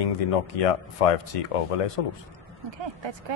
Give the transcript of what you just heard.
The Nokia 5G overlay solution. Okay, that's great.